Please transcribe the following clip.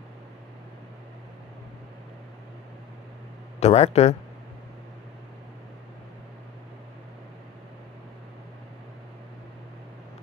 Director.